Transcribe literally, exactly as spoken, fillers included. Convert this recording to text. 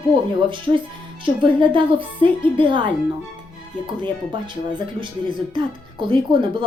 Доповнював щось, щоб виглядало все ідеально. І коли я побачила заключний результат, коли ікона була